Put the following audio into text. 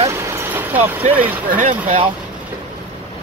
Tough titties for him, pal.